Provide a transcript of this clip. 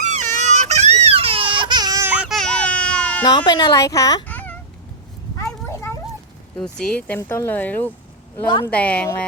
น้องเป็นอะไรคะ ดูสิเต็มต้นเลยลูกเริ่มแดงแล้ว